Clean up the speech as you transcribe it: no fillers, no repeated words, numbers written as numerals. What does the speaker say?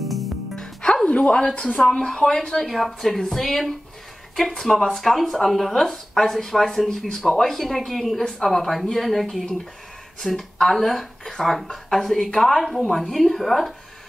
Hallo alle zusammen, heute, ihr habt's ja gesehen, gibt's mal was ganz anderes. Also ich weiß ja nicht, wie es bei euch in der Gegend ist, aber bei mir in der Gegend sind alle krank. Also egal, wo man hinhört,